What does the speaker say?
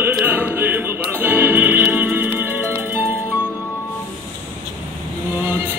Верным.